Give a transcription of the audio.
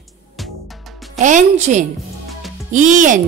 Engine.